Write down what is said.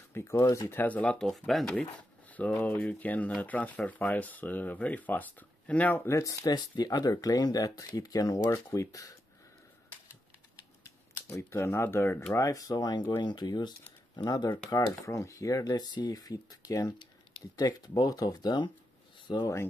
because it has a lot of bandwidth, so you can transfer files very fast. And now let's test the other claim that it can work with another drive. So I'm going to use another card from here. Let's see if it can detect both of them. So I'm